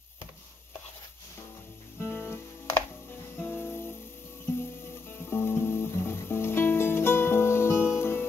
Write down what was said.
(no speech)